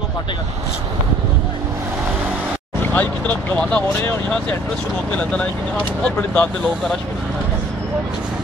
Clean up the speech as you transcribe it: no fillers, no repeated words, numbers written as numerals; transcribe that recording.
तो काटेगा नहीं। आई की तरफ रवाना हो रहे हैं और यहाँ से एंट्रेंस शुरू होती है लंदन आई की, जहाँ पर बहुत बड़ी तादाद में लोगों का रश।